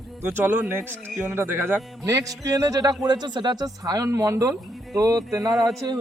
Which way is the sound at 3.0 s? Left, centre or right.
Right.